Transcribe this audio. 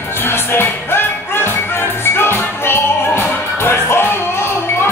Tuesday, everything's going wrong. Wednesday. Oh.